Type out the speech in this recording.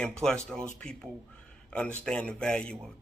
And plus, those people understand the value of